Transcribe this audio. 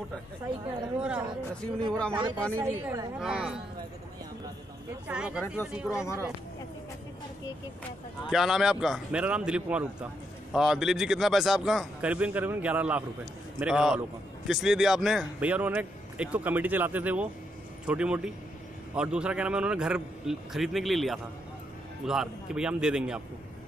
सही कह रहे हो, नसीब नहीं हो रहा हमारे पानी भी। हाँ, करंट का सूख रहा हमारा। क्या नाम है आपका? मेरा नाम दिलीप कुमार गुप्ता। हाँ दिलीप जी, कितना पैसा आपका? करीबन करीबन 11 लाख रुपए मेरे घर वालों का। किस लिए दिया आपने? भैया उन्होंने एक तो कमेटी चलाते थे वो छोटी मोटी, और दूसरा क्या नाम है, उन्होंने घर खरीदने के लिए लिया था उधार कि भैया हम दे देंगे आपको।